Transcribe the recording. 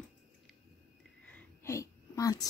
Hey, monster.